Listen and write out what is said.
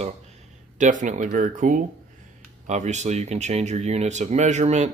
So definitely very cool. Obviously you can change your units of measurement.